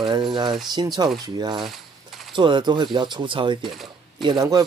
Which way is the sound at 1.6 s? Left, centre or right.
Centre.